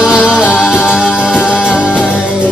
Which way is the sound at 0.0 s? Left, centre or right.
Centre.